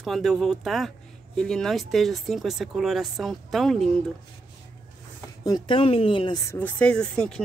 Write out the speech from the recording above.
Quando eu voltar, ele não esteja assim com essa coloração tão lindo. Então, meninas, vocês assim que